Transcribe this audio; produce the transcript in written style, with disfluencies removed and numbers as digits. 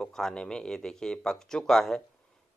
खाने में। ये देखिए पक चुका है।